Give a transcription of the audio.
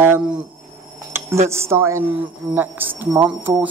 That's starting next month or